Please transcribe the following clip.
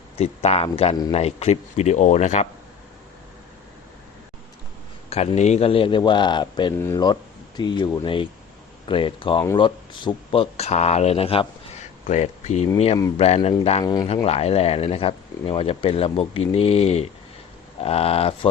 ติดตามกันในคลิปวิดีโอนะครับ คันนี้ก็เรียกได้ว่าเป็นรถที่อยู่ในเกรดของรถซุปเปอร์คาร์เลยนะครับ เกรดพรีเมียมแบรนด์ดังๆ ทั้งหลายแหล่เลยนะครับ ไม่ว่าจะเป็น Lamborghini